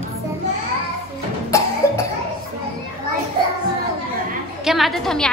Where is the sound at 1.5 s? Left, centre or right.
Centre.